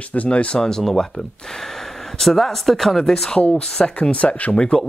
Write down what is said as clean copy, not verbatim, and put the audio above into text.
There's no signs on the weapon. So that's the kind of this whole second section. We've got